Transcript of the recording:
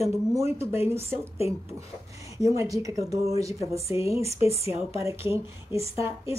Muito bem o seu tempo. E uma dica que eu dou hoje para você, em especial para quem está